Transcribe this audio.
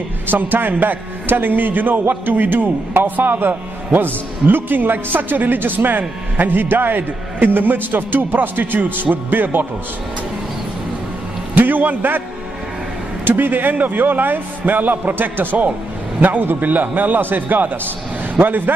Some time back, telling me, you know, what do we do? Our father was looking like such a religious man and he died in the midst of two prostitutes with beer bottles. Do you want that to be the end of your life? May Allah protect us all. Na'udhu billah. May Allah safeguard us. Well, if that